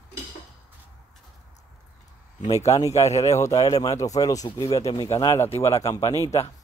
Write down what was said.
Mecánica RDJL, Maestro Felo, suscríbete a mi canal, activa la campanita.